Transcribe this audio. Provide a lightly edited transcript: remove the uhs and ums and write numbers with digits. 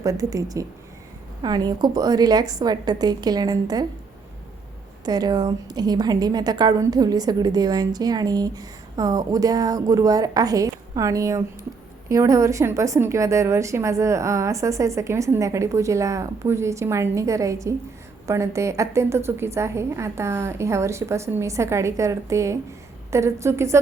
पद्धतीची आणि खूप रिलॅक्स वाटतं ते केल्यानंतर. तर ही भांडी मी आता काढून ठेवली सगळी देवांची आणि उद्या गुरुवार आहे आणि एवढ्या वर्षांपासून किंवा दरवर्षी माझं असं असायचं की मी संध्याकाळी पूजेची मांडणी करायची, पण ते अत्यंत चुकीचं आहे. आता ह्या वर्षीपासून मी सकाळी करते, तर चुकीचं.